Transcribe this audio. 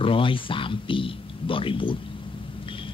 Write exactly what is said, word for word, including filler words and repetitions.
ร้อยสามปีบริบูรณ์